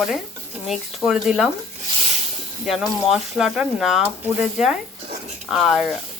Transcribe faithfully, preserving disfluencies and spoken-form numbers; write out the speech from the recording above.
পরে মিক্সড করে দিলাম, যেন মশলাটা না পুড়ে যায় আর।